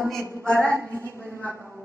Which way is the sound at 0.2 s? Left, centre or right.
Right.